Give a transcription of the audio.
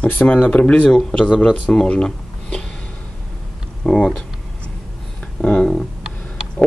Максимально приблизил, разобраться можно. Вот.